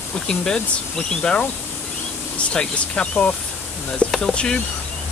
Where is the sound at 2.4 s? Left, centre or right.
Left.